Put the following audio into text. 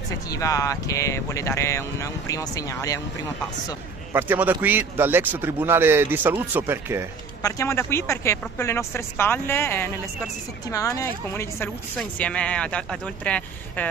Iniziativa che vuole dare un primo segnale, un primo passo. Partiamo da qui, dall'ex tribunale di Saluzzo, perché? Partiamo da qui perché proprio alle nostre spalle, nelle scorse settimane, il Comune di Saluzzo, insieme ad oltre